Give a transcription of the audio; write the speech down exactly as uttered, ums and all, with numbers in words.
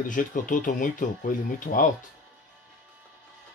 Do jeito que eu tô, tô muito, com ele muito alto.